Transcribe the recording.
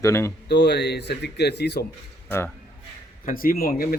ตัวหนึ่ง ตัวสติกเกอร์สีส้ม เออ คันสีม่วงยังเป็น